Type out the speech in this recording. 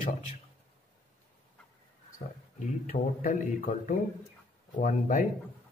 Charge. So E total equal to 1 by